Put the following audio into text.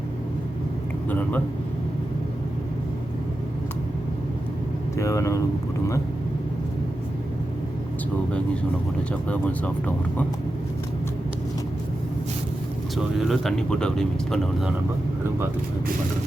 Okay நண்பா, தேவையான அளவுக்கு போட்டுங்க. So baking soda போட்டு வச்சா அப்போ தான் கொஞ்சம் சாஃப்டாகவும் இருக்கும். ஸோ இதில் தண்ணி போட்டு அப்படியே மிக்ஸ் பண்ண வேண்டியதான் நண்பா. அதுவும் பார்த்துக்கோங்க எப்படி பண்ணுறது.